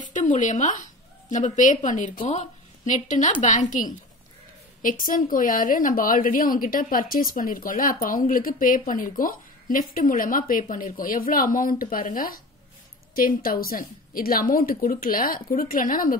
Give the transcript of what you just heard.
NEFT மூலியமா நம்ம பே பண்ணியிருக்கோம். நெட்டுனா பேங்கிங். எக்ஸன் கோ யாரு? நம்ம ஆல்ரெடி அவங்க கிட்ட பர்ச்சேஸ் பண்ணிருக்கோம்ல, அப்போ அவங்களுக்கு பே பண்ணிருக்கோம். நெஃப்ட் மூலமா பே பண்ணிருக்கோம். எவ்வளோ அமௌண்ட் பாருங்க, 10,000. இதுல அமௌண்ட் கொடுக்கலன்னா நம்ம.